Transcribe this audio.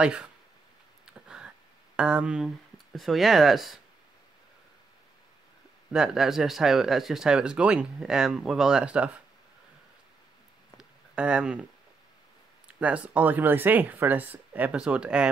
Life. So yeah, that's just how it's going. With all that stuff. That's all I can really say for this episode.